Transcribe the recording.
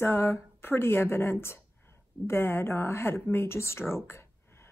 Pretty evident that I had a major stroke.